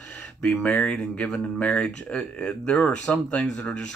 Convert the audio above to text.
be married and given in marriage. There are some things that are just